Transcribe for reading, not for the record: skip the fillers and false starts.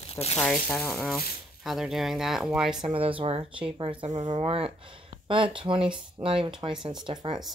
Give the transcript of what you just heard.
the price. I don't know how they're doing that and why some of those were cheaper and some of them weren't. But 20, not even 20 cents difference.